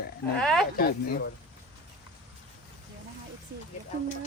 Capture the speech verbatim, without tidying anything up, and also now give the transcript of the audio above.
ในธูปนี้ เดี๋ยวนะคะ F C อย่าเพิ่งนะ